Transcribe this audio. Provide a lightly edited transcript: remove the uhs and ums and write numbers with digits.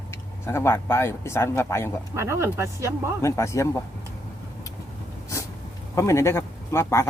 สังกบาทปลาอีสานว่าปลาหยังก็ บ้านเฮาเอิ้นปลาเสียมบ่ แม่นปลาเสียมบ่ คอมเมนต์หน่อยได้อครับว่าปลา